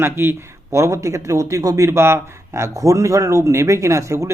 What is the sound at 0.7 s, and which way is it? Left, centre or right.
A man's voice, right.